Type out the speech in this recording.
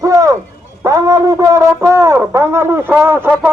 বাঙালিদের ওপর, বাঙালি সহ সকল।